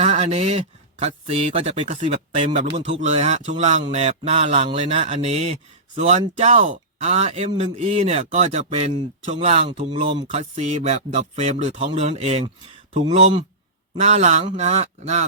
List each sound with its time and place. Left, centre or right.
0.0 s speech: right